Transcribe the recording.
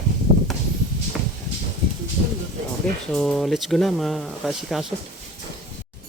Okay, so let's go na mga kasikaso.